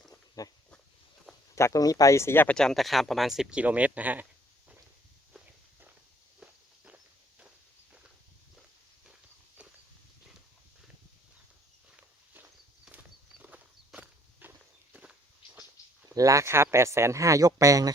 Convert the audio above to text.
นะ จากตรงนี้ไปสี่แยกประจันตคามประมาณ 10 กิโลเมตรนะฮะ ราคา 850,000ยกแปลงนะ